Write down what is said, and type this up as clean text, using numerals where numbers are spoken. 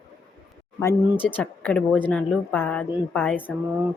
మంచి చక్కటి భోజనాలు, పాయసము.